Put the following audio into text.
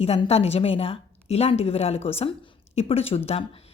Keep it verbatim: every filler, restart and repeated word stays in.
ఇదంతా నిజమేనా? ఇలాంటి వివరాల కోసం ఇప్పుడు చూద్దాం.